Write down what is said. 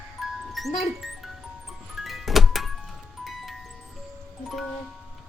എന്നാടി? ഇത്.